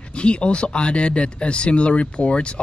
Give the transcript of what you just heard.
He also added that similar reports